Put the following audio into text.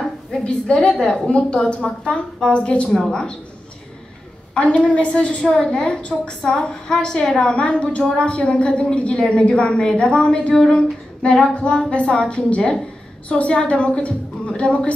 Ve bizlere de umut dağıtmaktan vazgeçmiyorlar. Annemin mesajı şöyle, çok kısa. Her şeye rağmen bu coğrafyanın kadim bilgilerine güvenmeye devam ediyorum. Merakla ve sakince. Sosyal demokrasi.